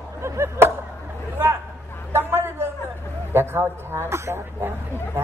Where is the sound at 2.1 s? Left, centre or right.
Right.